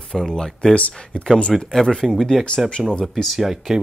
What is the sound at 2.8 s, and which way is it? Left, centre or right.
Speech, centre.